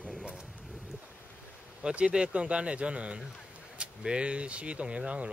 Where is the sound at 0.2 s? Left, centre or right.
Right.